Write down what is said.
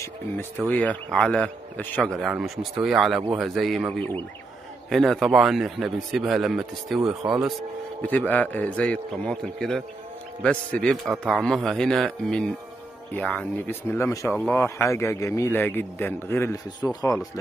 مستوية على الشجر، يعني مش مستوية على أبوها زي ما بيقولوا. هنا طبعا إحنا بنسيبها لما تستوي خالص، بتبقى زي الطماطم كده، بس بيبقى طعمها هنا من يعني بسم الله ما شاء الله حاجة جميلة جدا غير اللي في السوق خالص.